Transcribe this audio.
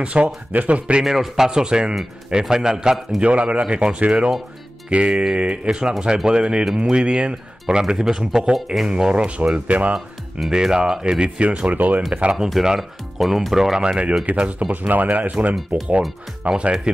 De estos primeros pasos en Final Cut, yo la verdad que considero que es una cosa que puede venir muy bien, porque al principio es un poco engorroso el tema de la edición, sobre todo de empezar a funcionar con un programa en ello. Y quizás esto pues es una manera, es un empujón, vamos a decir.